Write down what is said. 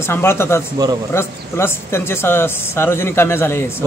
सांभाळतातच. बरोबर. प्लस त्यांचे सार्वजनिक कामे झाले.